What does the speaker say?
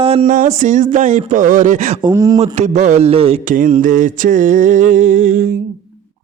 সিজদায় পরে উম্মত বলে কেঁদেছে।